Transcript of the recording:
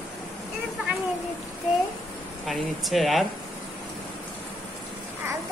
পানি দিচ্ছে। পানি নিচ্ছে। আর?